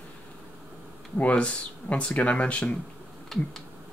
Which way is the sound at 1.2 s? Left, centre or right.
Left.